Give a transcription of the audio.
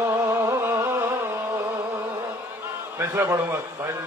मिसरा पढ़ूंगा।